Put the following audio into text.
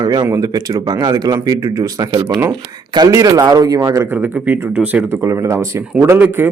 அவங்க வந்து பெற்றிருப்பாங்க. அதுக்கெல்லாம் பீட்ரூட் ஜூஸ் தான் ஹெல்ப் பண்ணும். கல்லீரல் ஆரோக்கியமாக இருக்கிறதுக்கு பீட்ரூட் ஜூஸ் எடுத்துக்கொள்ள வேண்டியது அவசியம். உடலுக்கு